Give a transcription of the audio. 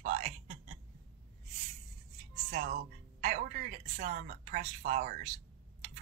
Why. So I ordered some pressed flowers.